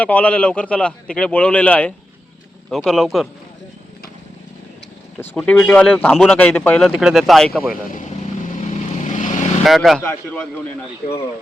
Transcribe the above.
Call आले, लवकर चला, तिकडे बोलवलेलं आहे, लवकर लवकर. ते स्कूटी बिटीवाले थांबू नका इथे, पहिलं तिकडे त्याचं ऐका पहिलं. काका. आशीर्वाद घेऊन येणार.